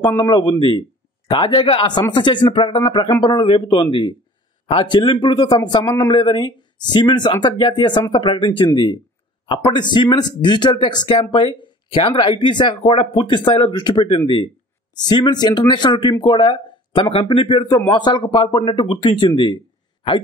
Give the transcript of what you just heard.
ఒప్పందంలో ఉంది. తాజాగా ఆ సంస్థ చేసిన ప్రకటన ప్రకంపనలు రేపుతోంది. ఆ చెల్లింపులతో తమకు సంబంధం లేదని సీమెన్స్ అంతర్జాతీయ సంస్థ ప్రకటించింది. అప్పటి Siemens digital tech స్కామ్పై కేంద్ర IT శాఖ కూడా పూర్తి స్థాయిలో దృష్టి పెట్టింది. Siemens international team కూడా తమ కంపెనీ పేరుతో మోసాలకు పాల్పడినట్టు గుర్తించింది. అయితే